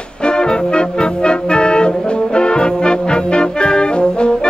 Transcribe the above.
(no speech)